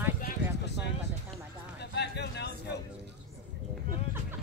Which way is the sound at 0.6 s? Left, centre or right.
Left.